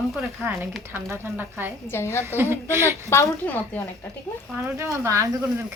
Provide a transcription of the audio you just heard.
করে খায় নাকি ঠান্ডা ঠান্ডা খায়? জানি না তো, ডোনাট পাউরুটির মতোই অনেকটা, ঠিক না? পাউরুটির মতো আমি তো কোনোদিন।